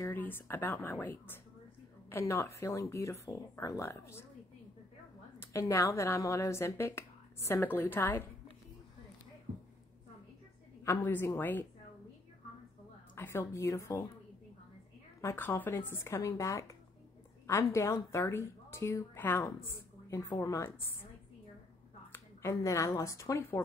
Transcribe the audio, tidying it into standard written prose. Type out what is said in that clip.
About my weight and not feeling beautiful or loved. And now that I'm on Ozempic, semaglutide, I'm losing weight. I feel beautiful. My confidence is coming back. I'm down 32 pounds in 4 months. And then I lost 24